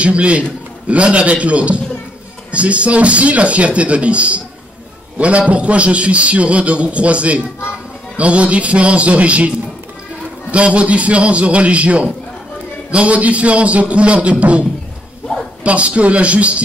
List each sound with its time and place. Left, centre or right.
0.0 s a man's voice: right
10.5 s a man's voice: right
15.2 s a sound: centre
15.6 s a man's voice: right